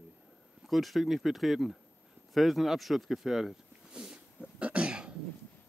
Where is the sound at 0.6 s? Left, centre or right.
Centre.